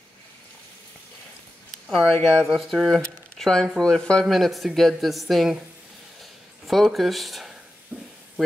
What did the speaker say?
Alright guys, after trying for like 5 minutes to get this thing focused, we